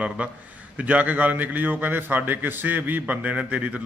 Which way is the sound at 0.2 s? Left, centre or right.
Right.